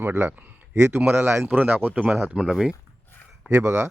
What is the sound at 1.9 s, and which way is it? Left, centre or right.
Speech, centre.